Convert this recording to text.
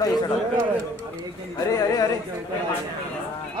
अरे अरे अरे।